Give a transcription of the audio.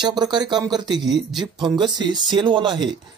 अशा प्रकारे काम करते की जी फंगसची सेल वॉल आहे.